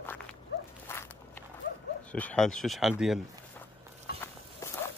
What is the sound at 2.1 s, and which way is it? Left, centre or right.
Speech, centre.